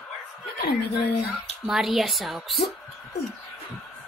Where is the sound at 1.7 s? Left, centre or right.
Centre.